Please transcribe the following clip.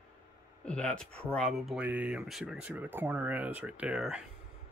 That's probably, let me see if I can see where the corner is right there.